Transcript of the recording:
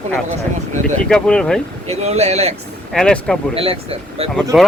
কোনো প্রকার সমস্যা নেই। কি কাপড়ের ভাই? এগুলো হলো এলএক্স। এলএক্স কাপড়ের। এলএক্স এর ভাই। আবার গরম।